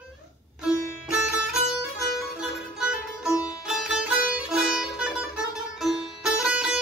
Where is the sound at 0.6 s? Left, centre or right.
Centre.